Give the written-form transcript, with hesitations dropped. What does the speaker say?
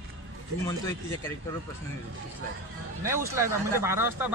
तू म्हणतोय तिच्या कॅरेक्टरवर प्रश्न नाही उचलायचा. नाही उचलायचा म्हणजे 12 वाजता.